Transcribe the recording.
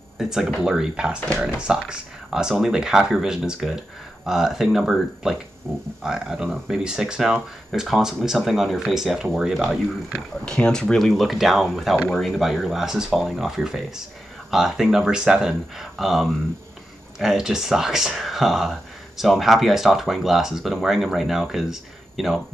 It's like a blurry past there and it sucks. So only like half your vision is good. Thing number, like, I don't know, maybe 6 now, there's constantly something on your face you have to worry about. You can't really look down without worrying about your glasses falling off your face. Thing number 7, it just sucks. So I'm happy I stopped wearing glasses, but I'm wearing them right now because, you know,